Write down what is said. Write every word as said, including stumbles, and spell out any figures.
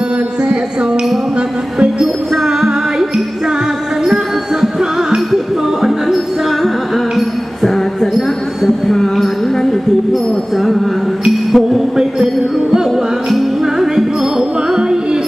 แซ่สองไปทุกสายศาสนสถานที่พ่อนั้นสร้างศาสนสถานนั้นที่พ่อสร้างคงไปเป็นรั้ววังให้พ่อไว้